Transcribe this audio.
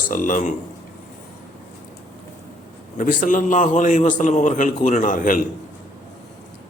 வஸல்லம். நபி ஸல்லல்லாஹு அலைஹி வஸல்லம் அவர்கள் கூறினார்கள்.